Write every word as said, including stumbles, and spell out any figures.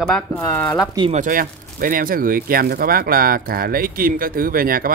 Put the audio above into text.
Các bác à, lắp kim vào cho em. Bên em sẽ gửi kèm cho các bác là cả lẫy kim các thứ về nhà các bác.